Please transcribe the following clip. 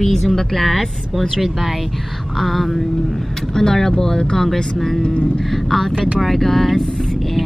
Zumba class sponsored by Honorable Congressman Alfred Vargas.